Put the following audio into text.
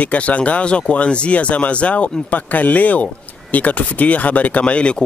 Zikatangazwa kuanzia zama zao mpaka leo, ikatufikiria habari kama ile.